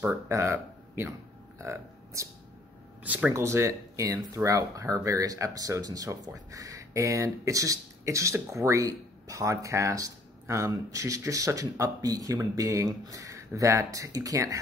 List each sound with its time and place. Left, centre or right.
0.0 s speech: right
3.0 s speech: centre
3.3 s speech: right